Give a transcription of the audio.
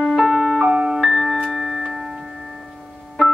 (no speech)